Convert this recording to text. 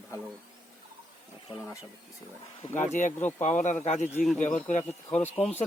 ভালো ফলন আশা করতেছি এবারে। তো গাজী এগ্রো পাওয়ার আর গাজী জিঙ্ক ব্যবহার করে আপনার কি খরচ কমছে?